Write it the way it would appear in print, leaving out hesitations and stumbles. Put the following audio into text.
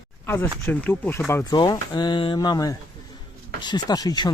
A ze sprzętu, proszę bardzo, mamy 360.